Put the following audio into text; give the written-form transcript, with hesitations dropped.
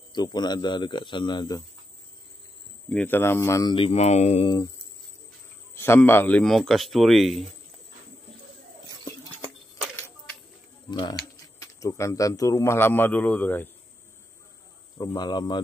Tu pun ada dekat sana tu. Ini tanaman limau sambal, limau kasturi. Nah, tu kan tentu rumah lama dulu tu guys. Rumah lama.